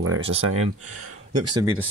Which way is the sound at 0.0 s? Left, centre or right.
Right.